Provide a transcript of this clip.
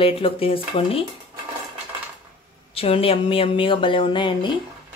ప్లేట్లోకి తీసుకోండి. చూడండి, అమ్మి అమ్మిగా భలే ఉన్నాయండి.